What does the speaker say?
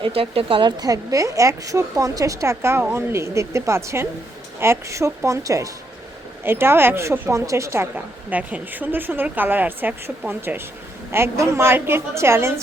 এটা একটা কালার থাকবে, 150 টাকা অনলি। দেখতে পাচ্ছেন 150, এটাও 150 টাকা। দেখেন সুন্দর সুন্দর কালার আছে, 150, একদম মার্কেট চ্যালেঞ্জ।